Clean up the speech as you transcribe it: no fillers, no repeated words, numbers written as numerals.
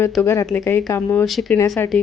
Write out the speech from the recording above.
मिळतो घरातले काही कामं शिकण्यासाठी.